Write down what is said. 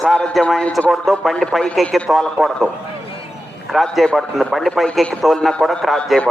సారథ్యం వహించకూడదు, బండి పైకెక్కి తోలకూడదు, క్రాస్ చేయబడుతుంది. బండి పైకెక్కి తోలినా కూడా క్రాస్ చేయబడుతుంది.